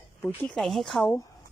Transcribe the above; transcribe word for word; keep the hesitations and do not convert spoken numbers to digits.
ปุ๋ยขี้ไก่ให้เขา